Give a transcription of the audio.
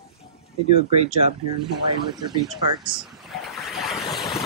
They do a great job here in Hawaii with their beach parks.